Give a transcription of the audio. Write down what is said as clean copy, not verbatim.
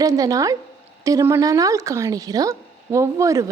பிறந்த நாள், திருமண நாள் காணுகிற ஒவ்வொருவர்.